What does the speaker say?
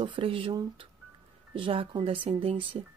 Sofrer junto. Já a condescendência.